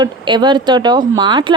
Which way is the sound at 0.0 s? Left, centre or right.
Centre.